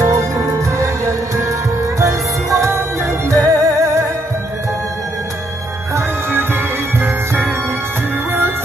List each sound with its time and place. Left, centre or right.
0.0 s music: right
5.9 s music: right